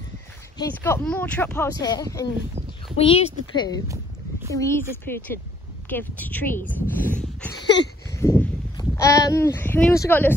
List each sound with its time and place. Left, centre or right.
0.6 s speech: centre
8.2 s speech: centre